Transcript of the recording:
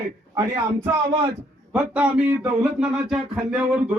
आणि आमचा आवाज फक्त आम्ही दौलत नानाच्या खांद्यावर.